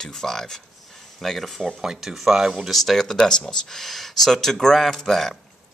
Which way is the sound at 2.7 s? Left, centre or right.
Centre.